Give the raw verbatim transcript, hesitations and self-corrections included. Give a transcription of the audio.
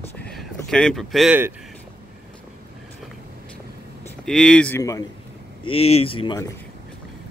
I came prepared. Easy money. Easy money.